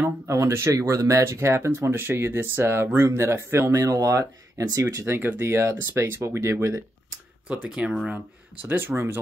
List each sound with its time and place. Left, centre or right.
0.3 s speech: right
3.8 s speech: right
5.0 s speech: right
7.4 s speech: right
8.6 s speech: right